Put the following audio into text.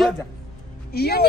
Ngoja. Hiyo.